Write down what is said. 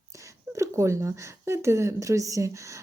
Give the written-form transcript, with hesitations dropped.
Ну, прикольно. Знаєте, друзі,